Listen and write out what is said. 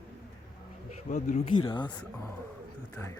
Przyszła drugi raz. O, tutaj.